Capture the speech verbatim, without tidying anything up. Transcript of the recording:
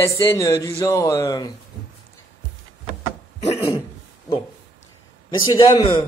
La scène du genre... Euh... Bon. Messieurs, dames,